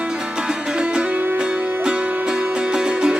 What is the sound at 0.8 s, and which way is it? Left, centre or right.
Music, centre.